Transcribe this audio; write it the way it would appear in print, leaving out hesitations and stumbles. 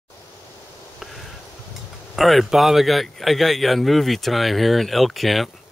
All right, Bob, I got you on movie time here in Elk Camp.